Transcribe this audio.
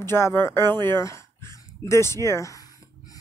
Driver earlier this year.